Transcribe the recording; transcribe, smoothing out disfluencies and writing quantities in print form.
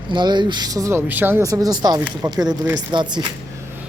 No ale już co zrobić? Chciałem ją sobie zostawić, tu papiery do rejestracji.